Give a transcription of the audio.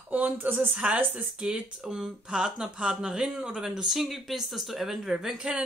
Und also es heißt, es geht um Partner, Partnerin oder wenn du Single bist, dass du eventuell wen